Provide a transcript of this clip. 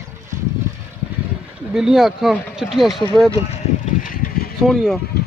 بلیاں اکھاں، چٹیاں سفید، سوہنیاں۔